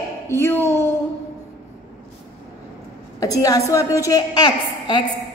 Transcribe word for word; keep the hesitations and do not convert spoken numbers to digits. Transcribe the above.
You. પછી આ શું આપ્યું છે? એક્સ. એક્સ.